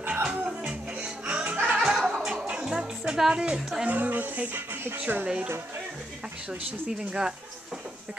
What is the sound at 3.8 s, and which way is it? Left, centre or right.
Speech, right.